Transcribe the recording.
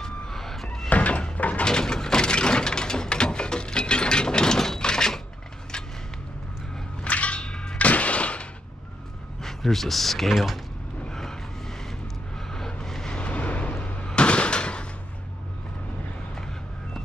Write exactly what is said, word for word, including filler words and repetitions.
There's a scale.